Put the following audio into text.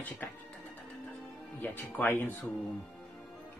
checar. Y ya checó ahí en su.